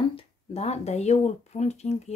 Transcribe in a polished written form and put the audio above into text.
Da? Dar eu îl pun fiindcă